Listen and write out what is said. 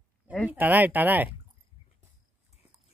Daaih naaiv, daaih naaiv.